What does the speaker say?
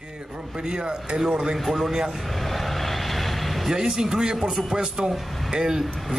Que rompería el orden colonial. Y ahí se incluye, por supuesto, el